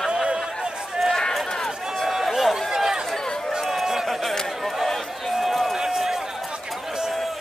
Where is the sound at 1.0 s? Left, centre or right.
Centre.